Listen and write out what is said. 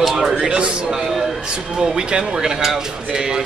Margaritas. Super Bowl weekend, we're going to have a